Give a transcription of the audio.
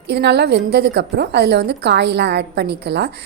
இது நல்லா வெந்ததுக்கப்புறம் அதில் வந்து காயெல்லாம் ஆட் பண்ணிக்கலாம்.